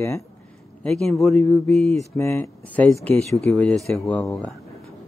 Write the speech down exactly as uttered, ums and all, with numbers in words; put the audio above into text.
हैं, लेकिन वो रिव्यू भी इसमें साइज़ के इशू की वजह से हुआ होगा।